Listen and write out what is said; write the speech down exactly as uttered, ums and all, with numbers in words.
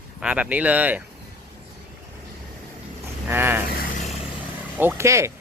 มาแบบนี้เลย อ่า โอเค